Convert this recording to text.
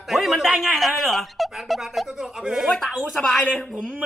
เฮ้ยมันได้ง่ายนะเลยเหรอ 80,000 บาทแต่งตัวตลกเอาไปเลย โอ้ยตาอูสบายเลยผม